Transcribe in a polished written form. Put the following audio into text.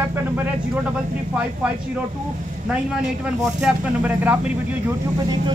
का नंबर है 03355029181 व्हाट्सएप का नंबर है। अगर आप मेरी वीडियो यूट्यूब पे देख रहे हो।